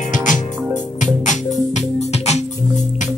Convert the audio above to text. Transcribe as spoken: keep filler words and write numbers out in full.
(no speech)